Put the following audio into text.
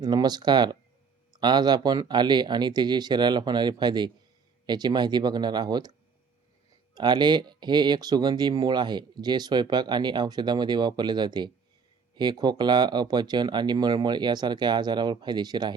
नमस्कार. आज आपण आले आणि त्याचे शरीराला होणारे फायदे याची माहिती बघणार आहोत. आले हे एक सुगंधी मूळ आहे जे स्वयंपाक आणि औषधामध्ये वापरले जाते. हे खोकला, अपचन आणि मळमळ यासारख्या आजारावर फायदेशीर आहे.